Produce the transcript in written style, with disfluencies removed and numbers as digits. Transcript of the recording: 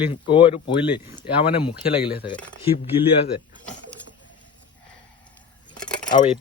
অ' এইটো পৰিলেই। এয়া মানে মুখে লাগিলে চাগে, শিপ গিলি আছে। আৰু।